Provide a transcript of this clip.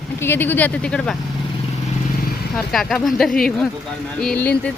ಆಕಿಗೆ ಎದಿಗುದಿ ಆತೈತಿ, ಈ ಕಡೆ ಬಾ. ಅವ್ರ ಕಾಕ ಬಂದಾರ ಈಗ ಇಲ್ಲಿಂದ.